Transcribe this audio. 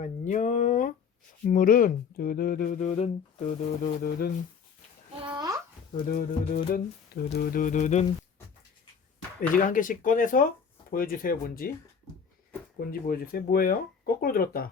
안녕. 선물은 두두두두둔 두두두두둔 두두두두둔 두두두두둔. 예지가 한 개씩 꺼내서 보여주세요. 뭔지 보여주세요. 뭐예요? 거꾸로 들었다.